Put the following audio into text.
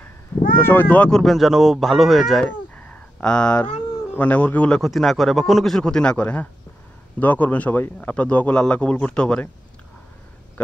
তো সবাই দোয়া করবেন যেন ও ভালো হয়ে যায়, আর মানে মুরগিগুলো ক্ষতি না করে বা কোনো কিছুর ক্ষতি না করে। হ্যাঁ, দোয়া করবেন সবাই, আপনার দোয়া করলে আল্লাহ কবুল করতেও পারে।